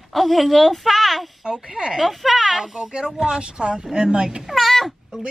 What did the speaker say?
Okay, go fast. Okay. Go fast. I'll go get a washcloth and like.